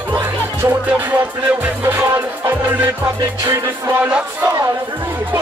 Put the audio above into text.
So them want play with me ball. I will leap a big tree, the small axe fall.